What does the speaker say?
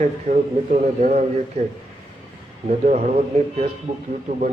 જ ખેડૂત મિત્રોને જણાવીએ કે નજર હળવદની ફેસબુક, યુટ્યુબ.